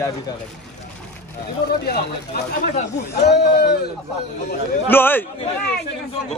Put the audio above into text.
No, hey.